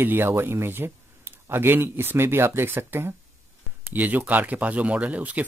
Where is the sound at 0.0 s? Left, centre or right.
Right.